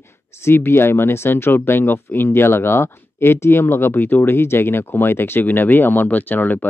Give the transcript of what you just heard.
CBI mane Central Bank of India laga ATM laga bhitor te hi jai kena khumai thakise koina bi aman para janibole pai.